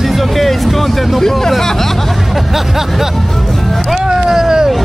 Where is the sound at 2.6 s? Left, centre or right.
Centre.